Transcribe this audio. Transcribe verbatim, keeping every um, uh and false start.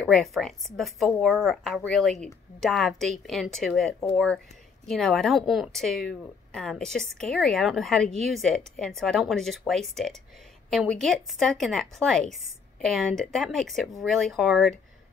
Reference before I really dive deep into it, or, you know, I don't want to, um, it's just scary. I don't know how to use it, and so I don't want to just waste it. And we get stuck in that place, and that makes it really hard.